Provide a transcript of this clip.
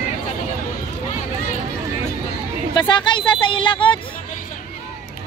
Pasaka isa sa ila, coach.